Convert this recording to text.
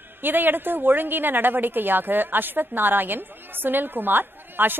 இதையடுத்து ஒழுங்கீன நடவடிக்கையாக அஸ்வத் நாராயண், சுனில்குமார்,